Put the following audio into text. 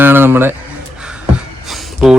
ആണ് നമ്മുടെ.